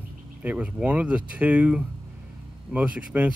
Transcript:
It was one of the two most expensive.